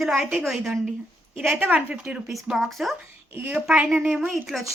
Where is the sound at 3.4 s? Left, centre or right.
Right.